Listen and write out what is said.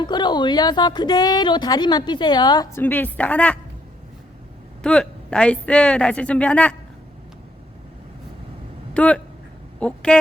끌어올려서 그대로 다리만 피세요. 준비 시작. 하나, 둘, 나이스. 다시 준비. 하나, 둘, 오케이.